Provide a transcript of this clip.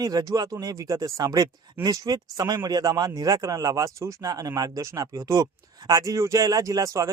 રજૂઆતોને વિગતે સાંભળી નિશ્ચિત સમય મર્યાદામાં નિરાકરણ લાવવા સૂચના અને માર્ગદર્શન આપ્યું હતું. આજે યોજાયેલા જિલ્લા સ્વાગત.